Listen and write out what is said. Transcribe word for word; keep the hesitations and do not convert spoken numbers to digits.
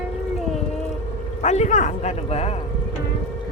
빨리 가, 안 가는 거야.